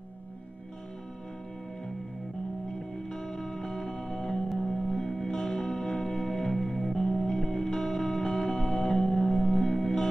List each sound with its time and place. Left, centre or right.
3.1 s music: centre